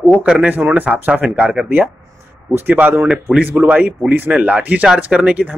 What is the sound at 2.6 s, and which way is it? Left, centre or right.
Speech, right.